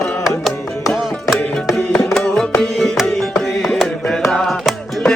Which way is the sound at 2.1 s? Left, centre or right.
Centre.